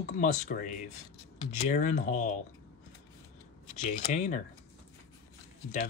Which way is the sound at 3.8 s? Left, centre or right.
Centre.